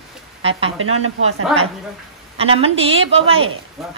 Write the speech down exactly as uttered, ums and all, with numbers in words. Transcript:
ไปไปไปนอนน้ำพอสันไป อันนั้นมันดีบเอาไว้